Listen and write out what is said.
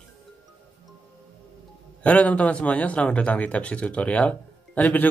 Halo teman-teman semuanya, selamat datang di Tepsi Tutorial. Nah, di video